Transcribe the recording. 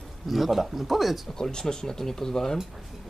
Nie wypada. No powiedz. Okoliczności na to nie pozwalają.